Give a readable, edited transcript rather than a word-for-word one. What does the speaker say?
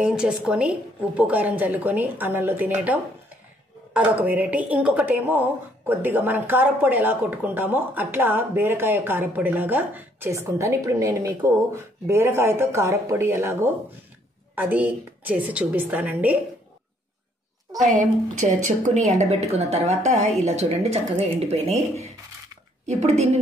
వేయించేసుకొని ఉప్పు కారం చల్లుకొని అన్నంలో తినేయటం అదొక వెరైటీ. ఇంకొకటేమో కొద్దిగా మనం కారప్పొడి ఎలా కొట్టుకుంటామో అట్లా బీరకాయ కారప్పొడిలాగా చేసుకుంటాను. ఇప్పుడు నేను మీకు బీరకాయతో కారప్పొడి ఎలాగో అది చేసి చూపిస్తానండి. చెక్కుని ఎండబెట్టుకున్న తర్వాత ఇలా చూడండి, చక్కగా ఎండిపోయినాయి. ఇప్పుడు దీన్ని